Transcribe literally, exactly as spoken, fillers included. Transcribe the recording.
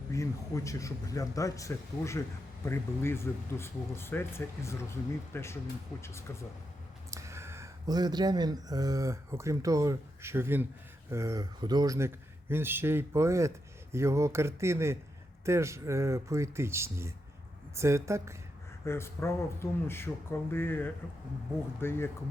Він хоче, щоб глядач це теж приблизив до свого серця і зрозумів те, що він хоче сказати. Олег Дрямін, е, окрім того, що він е, художник, він ще й поет, і його картини теж е, поетичні. Це так? Е, Справа в тому, що коли Бог дає